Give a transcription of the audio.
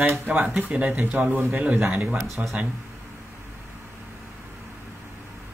Đây, các bạn thích thì đây thầy cho luôn cái lời giải để các bạn so sánh.